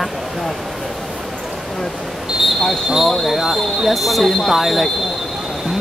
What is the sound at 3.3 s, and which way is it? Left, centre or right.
Speech, centre.